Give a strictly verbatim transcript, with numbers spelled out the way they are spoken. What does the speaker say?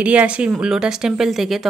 বেরিয়ে আসি lotus temple থেকে।